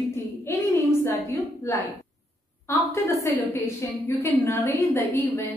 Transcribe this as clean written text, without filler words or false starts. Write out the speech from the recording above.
Any names that you like. After the salutation, you can narrate the event.